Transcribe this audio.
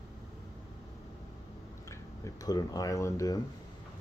They put an island in.